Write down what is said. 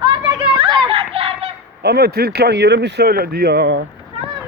Orada gördüm. Ama Türkan yerimi söyledi ya. Tamam.